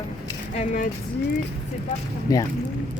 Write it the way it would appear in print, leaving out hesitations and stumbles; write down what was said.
Elle m'a dit, c'est pas เนี่ย